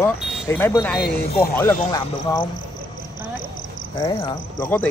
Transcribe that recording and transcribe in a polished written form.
Thì mấy bữa nay cô hỏi là con làm được không? Thế hả? Rồi có tiền.